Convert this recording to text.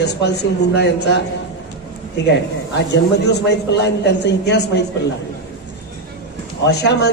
जसपाल सिंग मुंडा यांचा, ठीक आहे, आज जन्मदिवस माहीत पडला आणि त्यांचा इतिहास माहीत पडला. अशा.